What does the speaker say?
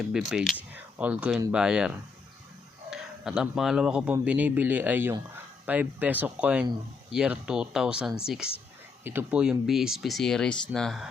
FB page, Old Coin Buyer. At ang pangalawa ko pong binibili ay yung 5 peso coin year 2006. Ito po yung BSP series na.